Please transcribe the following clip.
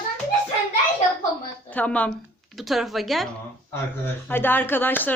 Bir de senden yapamadım. Tamam. Bu tarafa gel. Tamam. Arkadaşlar. Hadi arkadaşlar.